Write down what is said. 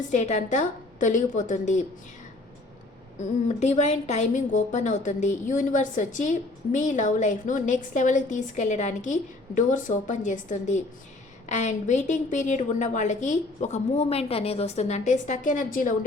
State అంతా తొలగిపోతుంది. Divine timing open అవుతుంది. యూనివర్స్ వచ్చి మీ లవ్ లైఫ్ను నెక్స్ట్ లెవెల్కి తీసుకెళ్ళడానికి డోర్స్ ఓపెన్ చేస్తుంది. And waiting period ఉన్న వాళ్ళకి ఒక మూమెంట్ అనేది వస్తుంది. అంటే స్టక్ ఎనర్జీలో ఉండి.